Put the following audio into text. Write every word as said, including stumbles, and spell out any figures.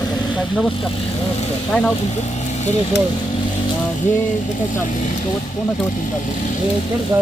साहेब नमस्कार. नमस्कार. काय नाव तुमचं? सुरेश वाळुंज. अं, हे जे काय चाललंय, हे गवत कोणाच्या वतीने चाललंय? हे.